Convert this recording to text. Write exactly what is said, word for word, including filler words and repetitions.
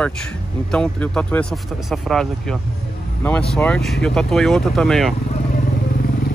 Então eu tatuei essa, essa frase aqui, ó. Não é sorte. E eu tatuei outra também, ó.